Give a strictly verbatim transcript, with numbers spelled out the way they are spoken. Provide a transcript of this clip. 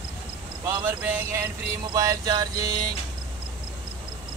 Power bank, hand free mobile charging.